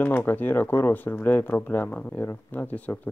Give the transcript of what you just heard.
Žino, kad yra kuro siurbliai problema. Ir, na, tiesiog.